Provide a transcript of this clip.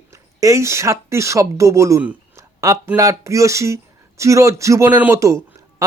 এই 7টি শব্দ বলুন, আপনার প্রেয়সী চিরজীবনের মতো।